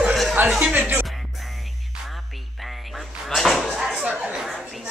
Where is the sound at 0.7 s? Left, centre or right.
Right.